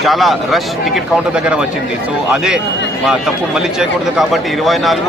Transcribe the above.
చాలా rush ticket counter దగ్గర వచ్చింది. సో అదే మా తప్పు మళ్ళీ చేయకూడదు కాబట్టి 24.